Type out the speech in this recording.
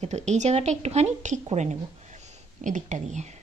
তো এই জায়গাটা একটুখানি ঠিক করে নেব এদিকটা দিয়ে।